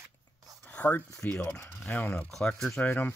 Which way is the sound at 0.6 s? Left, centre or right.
Left.